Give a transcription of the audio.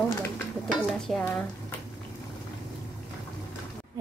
Luto na siya.